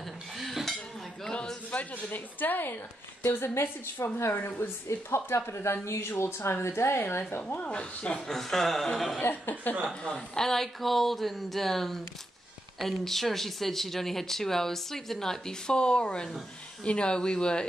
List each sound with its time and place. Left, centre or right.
0.4 s dishes: centre
1.7 s a woman's voice: left
3.3 s a woman's voice: left
5.1 s speech: left
6.5 s a woman's voice: left
7.4 s speech: left
8.3 s speech: centre
9.2 s a woman's voice: left
10.0 s speech: left
10.4 s speech: centre